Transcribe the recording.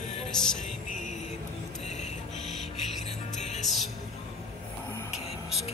Fuerza y mi poder, el gran tesoro que busqué.